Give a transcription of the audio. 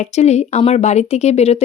Actually আমার বাড়ি থেকে বেরোতে।